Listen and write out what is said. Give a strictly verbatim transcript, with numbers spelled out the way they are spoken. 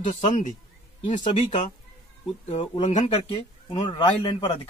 संधि, इन सभी का उल्लंघन करके उन्होंने राइनलैंड पर अधिकार।